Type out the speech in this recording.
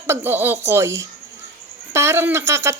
Pag-ookoy. Parang nakaka.